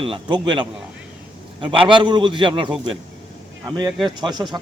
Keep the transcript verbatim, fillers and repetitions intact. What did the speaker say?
না, ঠকবেন আপনারা। আমি বারবার করে বলতেছি, আপনারা ঠকবেন। আমি একে ছয়শো সাত।